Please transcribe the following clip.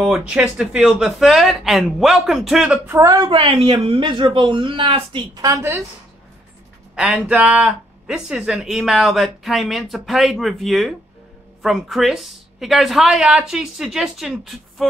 Lord Chesterfield III, and welcome to the program, you miserable, nasty cunters. And this is an email that came in. It's a paid review from Chris. He goes, "Hi Archie, suggestion for